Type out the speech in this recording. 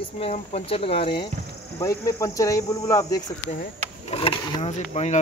इसमें हम पंचर लगा रहे हैं, बाइक में पंचर है, ये बुलबुला आप देख सकते हैं। अगर यहाँ से पानी।